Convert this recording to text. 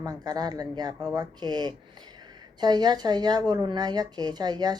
maṅkarājaraññā bhavagge, jaya jaya varuṇṇayakkhe, jaya